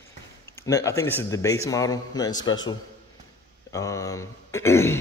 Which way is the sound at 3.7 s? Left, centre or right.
Centre.